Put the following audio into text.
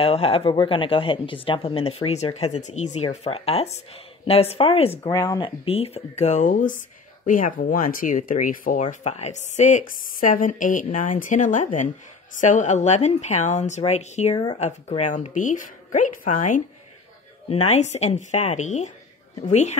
However, we're going to go ahead and just dump them in the freezer because it's easier for us. Now, as far as ground beef goes, we have 1, 2, 3, 4, 5, 6, 7, 8, 9, 10, 11. So 11 pounds right here of ground beef. Great find. Nice and fatty. We